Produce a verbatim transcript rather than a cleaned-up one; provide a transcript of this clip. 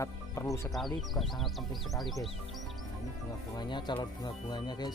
Perlu sekali, juga sangat penting sekali guys. Nah, ini bunga-bunganya, calon bunga-bunganya guys.